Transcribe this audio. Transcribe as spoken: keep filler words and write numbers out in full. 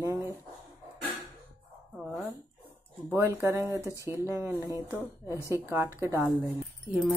लेंगे और बॉईल करेंगे तो छील लेंगे, नहीं तो ऐसे ही काट के डाल देंगे। ये मैं।